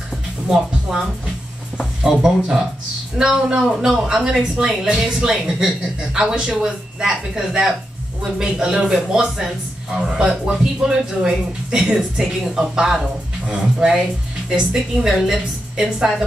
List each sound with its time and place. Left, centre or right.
0.5 s speech: centre
4.1 s speech: centre
12.3 s speech: centre